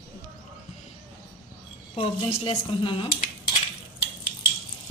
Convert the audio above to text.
పోపు దినుసులు వేసుకుంటున్నాను.